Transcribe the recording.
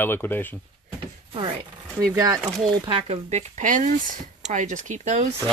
Liquidation. All right, we've got a whole pack of Bic pens. Probably just keep those.